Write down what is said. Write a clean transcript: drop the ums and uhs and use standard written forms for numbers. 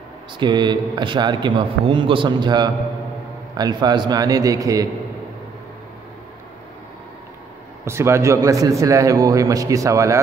उसके अशार के मफ़हूम को समझा, अल्फाज माने देखे। उसके बाद जो अगला सिलसिला है वो है मश्की सवालात।